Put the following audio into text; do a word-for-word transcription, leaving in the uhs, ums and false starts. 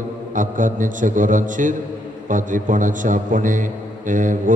आकाज्ञेच्या घरांचेर पाद्रीपणाच्या आपणे.